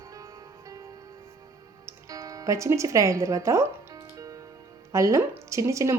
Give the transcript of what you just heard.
పచ్చిమిర్చి ఫ్రై అయిన తర్వాత అల్లం చిన్న చిన్న